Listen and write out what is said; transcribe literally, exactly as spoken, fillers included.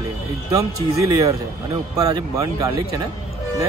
એકદમ cheesy layer છે અને ઉપર આજે બર્ન ગાર્લિક છે ને, એટલે.